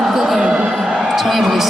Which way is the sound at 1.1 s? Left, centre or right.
Centre.